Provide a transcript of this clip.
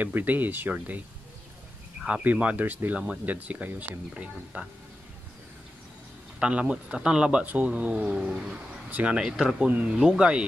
Every day is your day. Happy Mother's Day lamet diad sikayo, siyempre, ontan. Tan lamet, tan labat so singa naiter kon lugay.